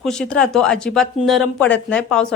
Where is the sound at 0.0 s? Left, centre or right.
Centre.